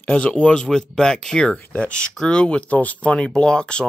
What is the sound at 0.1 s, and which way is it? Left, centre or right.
Speech, centre.